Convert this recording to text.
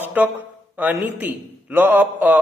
অষ্টক নীতি, law of.